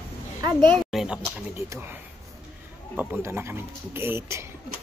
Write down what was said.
Line up na kami dito. Papunta na kami ng gate.